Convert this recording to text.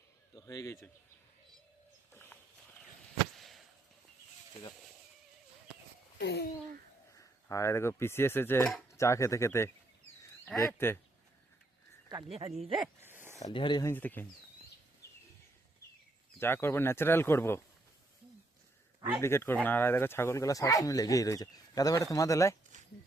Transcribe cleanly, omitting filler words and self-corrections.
তো হয়ে গেছে। ঠিক আছে। আর দেখো পিসি এসেছে চা খেতে খেতে দেখতে। কালি হারিয়ে রে। কালি হারিয়ে হয়েছে তো খেয়ে। যা করবো ন্যাচারাল করবো, ডুপ্লিকেট করবো না। আর দেখো ছাগলগুলো সবসময় লেগেই রয়েছে। কাদা বাটা তোমাদের লাই।